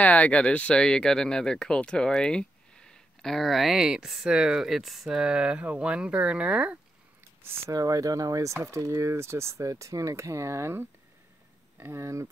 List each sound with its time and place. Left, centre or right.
0.0 s speech: centre
7.7 s speech: right